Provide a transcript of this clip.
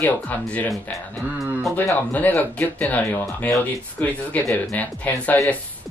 を感じるみたいなね。本当になんか胸がギュッてなるようなメロディー作り続けてるね、天才です。